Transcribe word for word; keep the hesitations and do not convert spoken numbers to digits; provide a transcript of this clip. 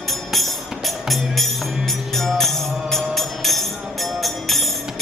Nirvishesha Shunyavadi.